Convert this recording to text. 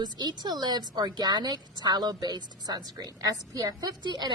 Etilive's organic tallow-based sunscreen, SPF 50 and